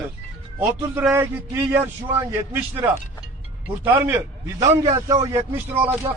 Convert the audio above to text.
30 liraya gittiği yer şu an 70 lira. Kurtarmıyor. Bir zam gelse o 70 lira olacak.